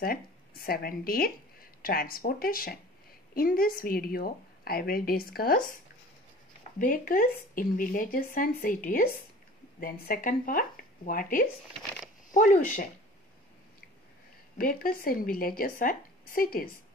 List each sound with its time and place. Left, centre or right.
0.0 s a woman's voice: left
6.8 s a woman's voice: left
14.6 s a woman's voice: left